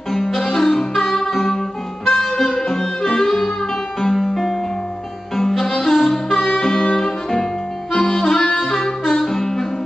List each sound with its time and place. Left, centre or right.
0.1 s music: centre
7.9 s harmonica: centre
8.2 s music: centre